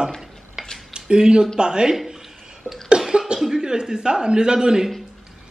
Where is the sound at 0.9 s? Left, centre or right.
Right.